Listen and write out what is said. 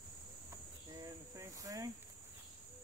And the same thing.